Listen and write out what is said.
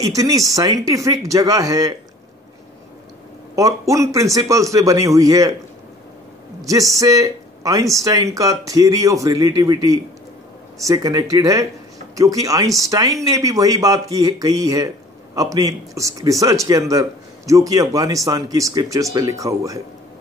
इतनी साइंटिफिक जगह है और उन प्रिंसिपल्स पे बनी हुई है जिससे आइंस्टाइन का theory of relativity से कनेक्टेड है, क्योंकि आइंस्टाइन ने भी वही बात कही है अपनी उस रिसर्च के अंदर जो कि अफगानिस्तान की स्क्रिप्चर्स पे लिखा हुआ है।